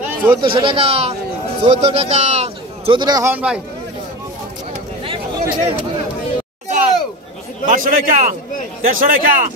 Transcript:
1400 টাকা, 14 টাকা, 14 টাকা হন ভাই। 500 টাকা, 150 টাকা।